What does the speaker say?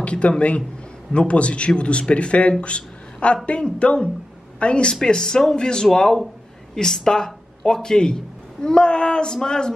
Aqui também no positivo dos periféricos. Até então, a inspeção visual está ok. Mas,